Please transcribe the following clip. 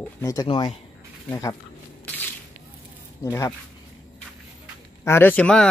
ในจักหน่อยนะครับ นี่นะครับ เดี๋ยวสิมา